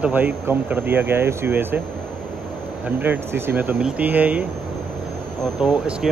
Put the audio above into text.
तो भाई कम कर दिया गया है इसी वजह से। 100 सीसी में तो मिलती है ये। और तो इसके।